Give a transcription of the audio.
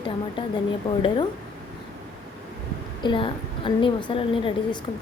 టమాటా, ధనియా powder, ఇలా అన్ని మసాలాలని ready చేసుకొని.